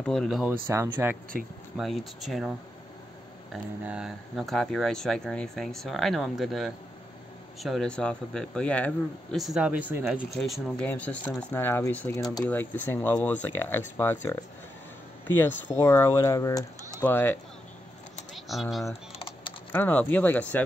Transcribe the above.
Uploaded the whole soundtrack to my YouTube channel, and no copyright strike or anything, so I know I'm gonna show this off a bit. But yeah, this is obviously an educational game system. It's not obviously gonna be like the same level as like an Xbox or PS4 or whatever, but I don't know, if you have like a